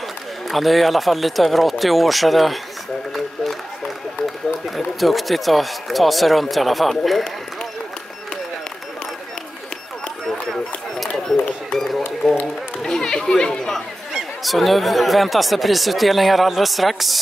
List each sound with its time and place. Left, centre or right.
0.5 s speech: centre
4.6 s speech: centre
12.2 s run: centre
12.8 s chatter: centre
14.4 s speech: centre